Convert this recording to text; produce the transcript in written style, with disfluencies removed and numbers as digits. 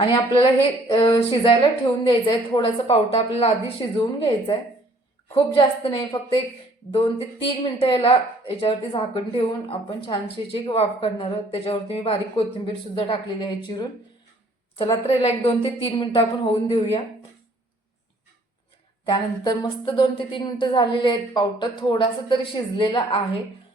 आणि आपल्याला हे शिजायला ठेवून द्यायचं आहे. थोडासा पावटा आपल्याला आधी शिजवून घ्यायचा आहे, खूप जास्त नाही, फक्त एक 2 ते 3 मिनटं याला याच्यावरती झाकण ठेवून आपण छानशी याची एक वाफ करणार आहोत. त्याच्यावरती मी बारीक कोथिंबीरसुद्धा टाकलेली आहे चिरून. चला तर याला एक 2 ते 3 मिनटं आपण होऊन देऊया. त्यानंतर मस्त 2 ते 3 मिनटं झालेले आहेत. पावटा थोडासा तरी शिजलेला आहे.